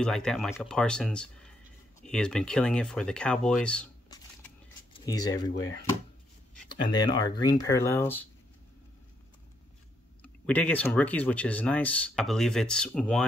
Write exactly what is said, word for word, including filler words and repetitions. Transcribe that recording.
Like that Micah Parsons. He has been killing it for the Cowboys. He's everywhere. And then our green parallels. We did get some rookies, which is nice. I believe it's one.